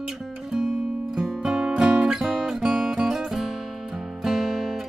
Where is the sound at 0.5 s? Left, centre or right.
Centre.